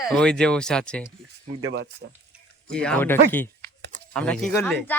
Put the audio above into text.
ওই যে বসে আছে। বুঝতে পারছ। ওটা কি? আমরা কি করলে?